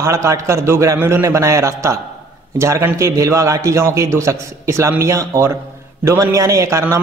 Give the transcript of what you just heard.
पहाड़ काटकर दो ग्रामीणों ने बनाया रास्ता। झारखंड के भेलवा घाटी गांव के दो शख्स इस्लाम मियां और डोमन मियां ने यह कारनामा।